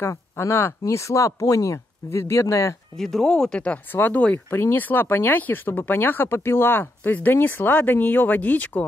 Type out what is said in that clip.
Она несла пони, бедное ведро вот это с водой, принесла поняхе, чтобы поняха попила. То есть донесла до нее водичку.